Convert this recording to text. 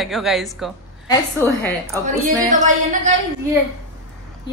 होगा इसको ऐसो है। अब उसमें ये दवाई है ना गाइस, ये।